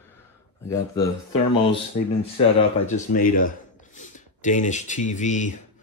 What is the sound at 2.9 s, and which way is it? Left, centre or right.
Speech, left.